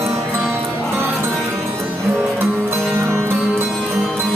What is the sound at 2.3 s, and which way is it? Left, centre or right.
Music, right.